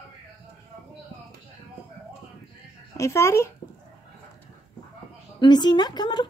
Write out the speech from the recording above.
Er I færdige? Messina, kommer du?